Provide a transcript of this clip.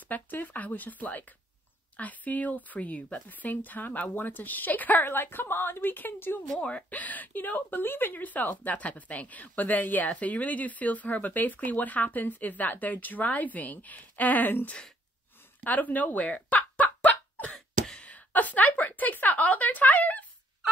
Perspective, I was just like, I feel for you, but at the same time, I wanted to shake her, like, come on, we can do more, you know, believe in yourself, that type of thing. But then, yeah, so you really do feel for her. But basically what happens is that they're driving and out of nowhere, pop, pop, pop, a sniper takes out all their tires.